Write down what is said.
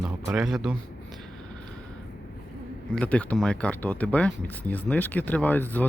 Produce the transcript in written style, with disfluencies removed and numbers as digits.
Перегляду. Для тих, хто має карту АТБ, міцні знижки тривають з